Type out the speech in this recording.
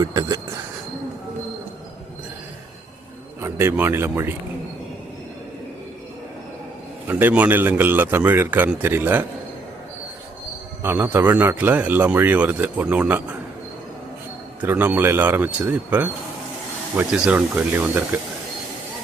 விட்டது. அண்டை மாநில மொழி. அண்டை மாநிலங்களில் தமிழ் இருக்கான்னு தெரியல. ஆனால் தமிழ்நாட்டில் எல்லா மொழியும் வருது ஒன்று ஒன்றா. திருவண்ணாமலையில் ஆரம்பித்தது இப்போ வைத்தீஸ்வரன் கோயிலையும் வந்திருக்கு.